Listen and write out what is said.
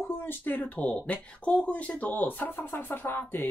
奮してると、ね、興奮してると、サラサラサラサラサラって。